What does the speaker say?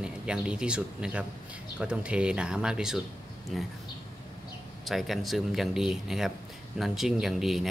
อย่างดีที่สุดนะครับ ก็ต้องเทหนามากที่สุดนะ ใส่กันซึมอย่างดีนะครับ notching อย่างดีนะ